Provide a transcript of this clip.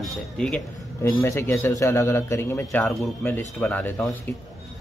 से, ठीक है। तो इनमें से कैसे उसे अलग अलग करेंगे, मैं 4 ग्रुप में लिस्ट बना लेता हूँ इसकी।